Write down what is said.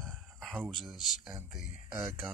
Hoses and the air gun.